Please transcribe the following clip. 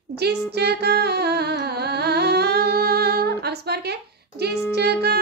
जिस जगह, अब स्वर क्या है? जिस जगह।